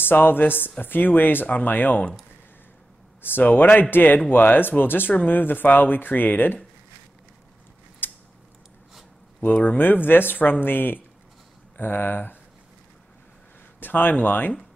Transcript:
Solve this a few ways on my own. So what I did was, we'll just remove the file we created. We'll remove this from the timeline.